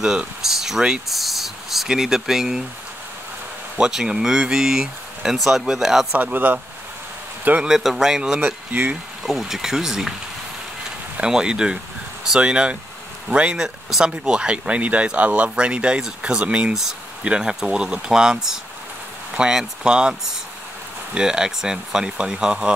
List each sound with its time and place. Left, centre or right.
0.0 s speech: centre
3.7 s speech: centre
6.1 s speech: right
7.6 s speech: centre
8.7 s speech: right
9.2 s speech: centre
11.1 s speech: centre
13.8 s speech: centre